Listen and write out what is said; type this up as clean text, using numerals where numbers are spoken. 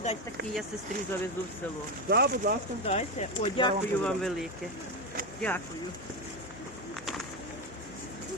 Дать такий, я сестрі завезу в село. Да, будь ласка. Дайте. О, дякую вам велике. Дякую.